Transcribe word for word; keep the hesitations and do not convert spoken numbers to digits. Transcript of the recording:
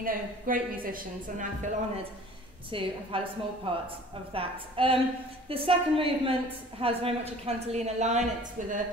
Know, great musicians, and I feel honoured to have had a small part of that. Um, the second movement has very much a cantilena line. It's with a